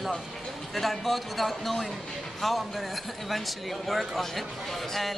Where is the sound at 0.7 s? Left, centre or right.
Centre.